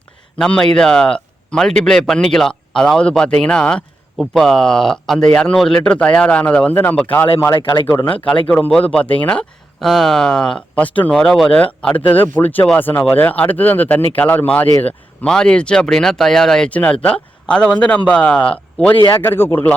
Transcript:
நம்ம இதை மல்டிப்ளை பண்ணிக்கலாம். அதாவது பார்த்திங்கன்னா இப்போ அந்த 200 லிட்டர் தயாரானதை வந்து நம்ம காலை மாலை கலக்கி விடணும். கலக்கி விடும்போது பார்த்திங்கன்னா ஃபஸ்ட்டு நுரை வரும், அடுத்தது புளிச்ச வாசனை வரும், அடுத்தது அந்த தண்ணி கலர் மாறிடுச்சு அப்படின்னா தயாராகிடுச்சுன்னு அர்த்தம். அதை வந்து நம்ம ஒரு ஏக்கருக்கு கொடுக்கலாம்.